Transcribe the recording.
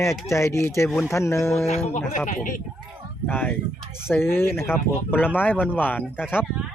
ใจดีใจบุญท่านหนึ่งนะครับผม ได้ซื้อนะครับผมผลไม้หวานๆนะครับ